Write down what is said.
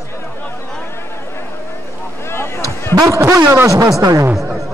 Bir qo'y yana shu pastdagi.